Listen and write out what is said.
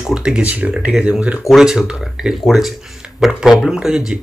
করতে গেছিলো এটা, ঠিক আছে, এবং সেটা করেছেও তারা, ঠিক আছে, করেছে। বাট প্রবলেমটা যে